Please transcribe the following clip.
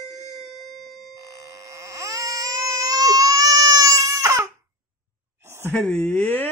अरे।